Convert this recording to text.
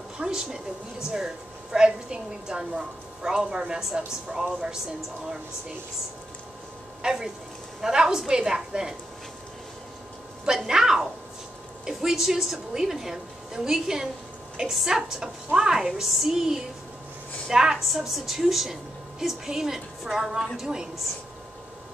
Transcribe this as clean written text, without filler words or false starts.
Punishment that we deserve for everything we've done wrong, for all of our mess ups, for all of our sins, all our mistakes. Everything. Now that was way back then. But now, if we choose to believe in him, then we can accept, apply, receive that substitution, his payment for our wrongdoings.